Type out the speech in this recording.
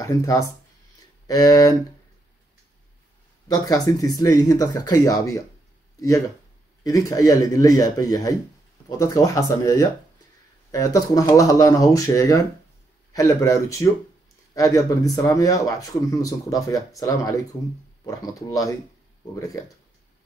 Arrintaas dadkaas intay isleeyihiin dadka ka yaabiya, iyaga idinka ayaa laydinla yaaban yahay oo dadka waxaa sameeya. Dadkuna hala hadlaan, ha u sheegaan, ha la baraarujiyo. Aad iyo aad baan idin salaamaya. Waa Cabdishakuur Maxamed Sun ku dhaafaya. Asalaamu calaykum waraxmatullaahi wabarakaatu.